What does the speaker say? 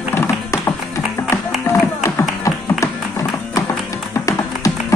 (no speech)